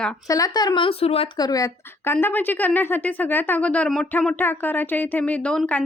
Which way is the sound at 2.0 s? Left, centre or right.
Left.